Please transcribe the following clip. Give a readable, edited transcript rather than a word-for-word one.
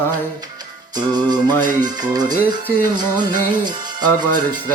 তোমায় পড়েছে মনে আবার।